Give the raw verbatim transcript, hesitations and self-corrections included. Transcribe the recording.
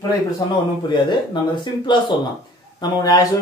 இப்படி சொன்னா ஒன்றும் புரியாது, நம்ம சிம்பிளா சொல்லலாம். நம்ம ஆஸ்.